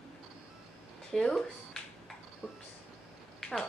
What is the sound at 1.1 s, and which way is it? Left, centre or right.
Speech, centre.